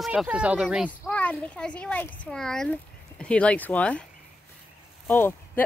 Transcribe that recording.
Stuff because all the rain. Swan, because he likes swan. He likes what? Oh,